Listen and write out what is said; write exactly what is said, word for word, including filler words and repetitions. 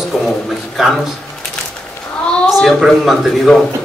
Como mexicanos siempre hemos mantenido.